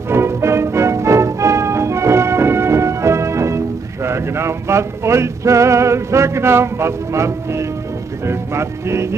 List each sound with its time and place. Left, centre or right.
0.1 s music: right